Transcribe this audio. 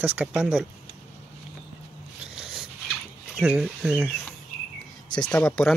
Está escapando. Se está evaporando.